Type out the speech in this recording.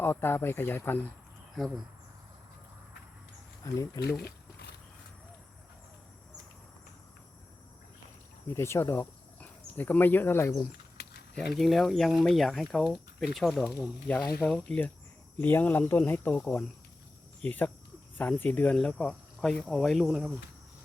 เอาตาไปขยายพันธุ์นะครับผม อันนี้เป็นลูก มีแต่ช่อดอก แต่ก็ไม่เยอะเท่าไหร่ผม แต่อันจริงแล้วยังไม่อยากให้เขาเป็นช่อดอกผม อยากให้เขาเลี้ยงลำต้นให้โตก่อน อีกสัก3-4 เดือนแล้วก็ค่อยเอาไว้ลูกนะครับผม